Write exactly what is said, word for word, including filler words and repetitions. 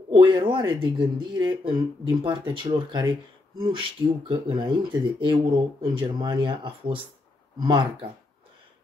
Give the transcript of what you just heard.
O eroare de gândire în, din partea celor care nu știu că înainte de euro în Germania a fost marca.